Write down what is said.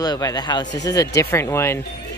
By the house. This is a different one.